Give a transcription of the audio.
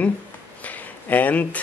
And